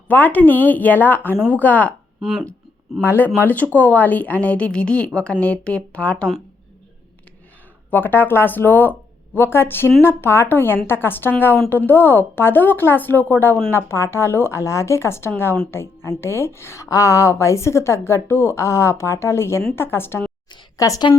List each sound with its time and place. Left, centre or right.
0.1 s a woman's voice: left
3.0 s speech: left
7.9 s a woman's voice: left
20.7 s a woman's voice: left